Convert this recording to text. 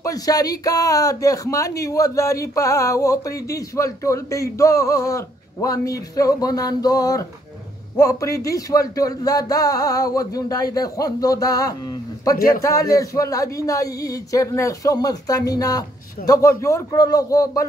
په شریکه دښمني و ظریفه و پریدي شول ټول بیدور و امیر شو بنندور و پریدي شول ټول زاده و ځونډی د خوندو ده پکې تالې شول وینه یي چرنخ شو مستمینا دغو جوړ کړلو غو بل.